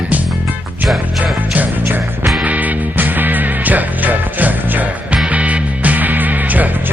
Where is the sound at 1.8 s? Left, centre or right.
Right.